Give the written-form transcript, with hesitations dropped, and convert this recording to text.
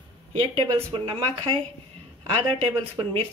1 tablespoon नमक है, आधा टेबलस्पून मिर्च।